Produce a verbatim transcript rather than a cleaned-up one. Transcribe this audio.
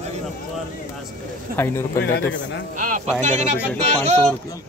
ಐನೂರು ರೂಪಾಯಿ rate, five hundred rupees rate, पाँच सौ रुपया.